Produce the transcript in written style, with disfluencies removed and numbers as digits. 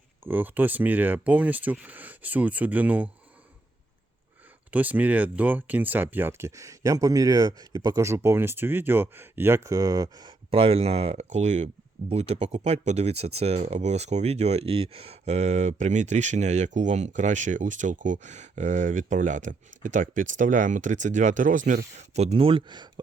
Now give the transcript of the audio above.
Хтось міряє повністю всю цю длину, хтось міряє до кінця п'ятки. Я вам поміряю і покажу повністю відео, як правильно, коли будете покупати, подивіться це обов'язково відео і прийміть рішення, яку вам краще устілку відправляти. І так, підставляємо 39 розмір під 0.